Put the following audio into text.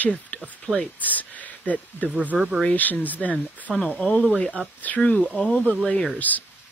Shift of plates that the reverberations then funnel all the way up through all the layers.